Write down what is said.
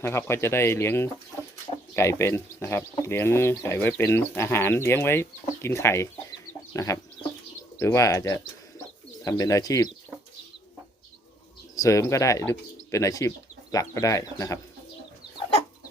นะครับเขาจะได้เลี้ยง ไก่เป็นนะครับ เลี้ยงไก่ไว้เป็นอาหารเลี้ยงไว้กินไข่ นะครับ หรือว่าอาจจะ ทำเป็นอาชีพ เสริมก็ได้หรือเป็นอาชีพหลักก็ได้นะครับ